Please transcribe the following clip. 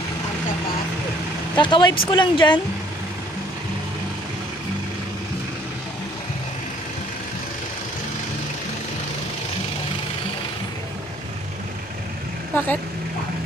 Kaka-wipes ko lang dyan. Bakit?